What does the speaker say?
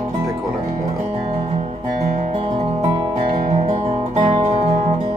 Pick one out now.